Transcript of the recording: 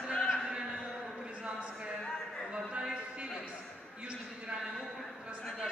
Центральный федеральный округ, Рязанская, Латаев Феликс, Южный федеральный округ, Краснодар.